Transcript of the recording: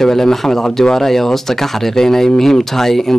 Hirshabelle Maxamed Cabdiwaare ayaa hoosta ka xariiqay inay muhiim tahay in.